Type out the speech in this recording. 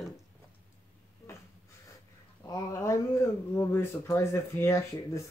I'm a little bit surprised if he actually, this